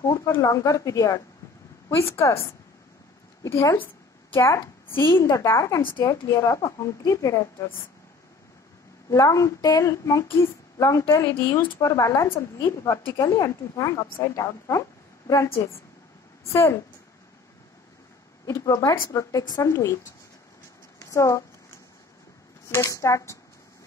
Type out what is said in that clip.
Food for longer period. Whiskers. It helps cat see in the dark and steer clear of hungry predators. Long tail monkeys. Long tail, it is used for balance and leap vertically and to hang upside down from branches. Shell. It provides protection to it. So let's start.